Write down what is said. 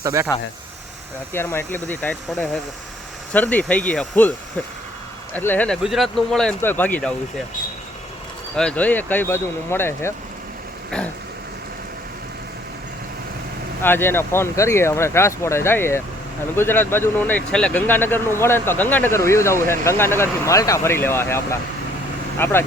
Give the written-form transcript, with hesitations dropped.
તો બેઠા છે. અત્યારમાં એટલી બધી ટાઈટ પડે છે, શરદી થઈ ગઈ છે ફૂલ. એટલે છે ને ગુજરાતનું મળે ને તોય ભાગી જવું છે. હવે જોઈએ કઈ બાજુનું મળે છે. આજે એને ફોન કરીએ, હમણાં ટ્રાન્સપોર્ટે જઈએ અને ગુજરાત બાજુનું નહીં, છેલ્લે ગંગાનગરનું મળે ને તો ગંગાનગર વ્યૂ જવું છે અને ગંગાનગરથી માલ્ટા ભરી લેવા છે આપણા.